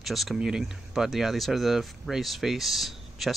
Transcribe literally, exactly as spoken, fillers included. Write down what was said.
Just commuting. But yeah, these are the Race Face chest.